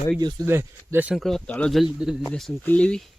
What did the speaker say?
આવી ગયો છું દર્શન કરવા. તો હાલો જલ્દી જલ્દી દર્શન કરી લેવી.